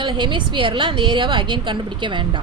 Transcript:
ஹெமிஸ்பியரில் அந்த ஏரியாவை அகைன் கண்டுபிடிக்க வேண்டாம்.